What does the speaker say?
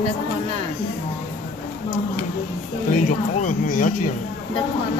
Ntawd qhov na. Ntsuag qaub nyob tsi. Ntawd qhov.